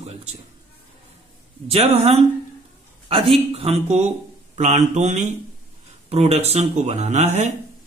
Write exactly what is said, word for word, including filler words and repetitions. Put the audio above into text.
Culture. जब हम अधिक हमको प्लांटों में प्रोडक्शन को बनाना है।